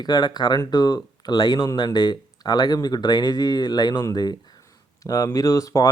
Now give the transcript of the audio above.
ఇక్కడ current line ఉందండి. అలాగే మీకు డ్రైనేజీ లైన్ ఉంది. మీరు స్పాట్.